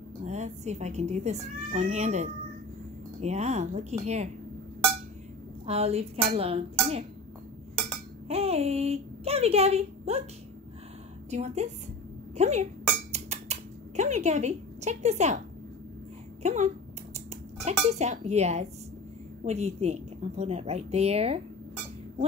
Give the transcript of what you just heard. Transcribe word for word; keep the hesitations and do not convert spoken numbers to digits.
Let's see if I can do this one-handed. Yeah, looky here. I'll leave the cat alone. Come here. Hey, Gabby, Gabby, look. Do you want this? Come here. Come here, Gabby. Check this out. Come on. Check this out. Yes. What do you think? I'm putting it right there.